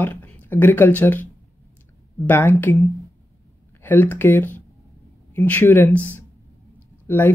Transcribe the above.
Agriculture, banking, health care, insurance, life.